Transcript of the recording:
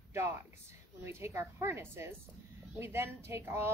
dogs. When we take our harnesses, we then take all